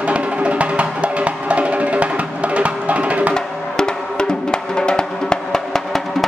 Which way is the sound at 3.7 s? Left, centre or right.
Centre.